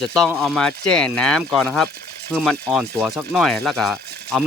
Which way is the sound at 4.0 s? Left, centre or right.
Right.